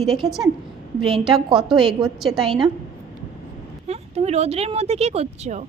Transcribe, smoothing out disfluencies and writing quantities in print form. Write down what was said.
দেখেছেন ব্রেনটা কত এগোচ্ছে, তাই না? হ্যাঁ, তুমি রোদ্রের মধ্যে কি করছো?